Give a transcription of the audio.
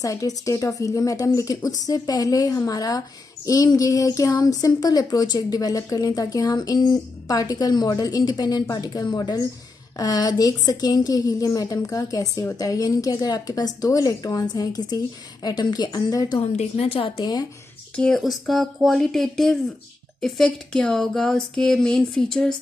Excited state of helium atom. लेकिन उससे पहले हमारा एम ये है कि हम सिंपल अप्रोच एक डेवलप कर लें ताकि हम in particle model, independent particle model देख सकें कि हीलियम एटम का कैसे होता है। यानी कि अगर आपके पास दो इलेक्ट्रॉन्स हैं किसी एटम के अंदर, तो हम देखना चाहते हैं कि उसका क्वालिटेटिव इफ़ेक्ट क्या होगा, उसके मेन फीचर्स।